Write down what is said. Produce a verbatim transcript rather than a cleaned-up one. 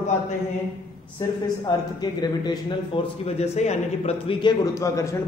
पाते हैं सिर्फ इस अर्थ के ग्रेविटेशनल फोर्स की वजह से, यानी कि पृथ्वी के गुरुत्वाकर्षण।